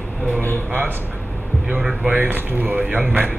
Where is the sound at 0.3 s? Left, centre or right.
Left.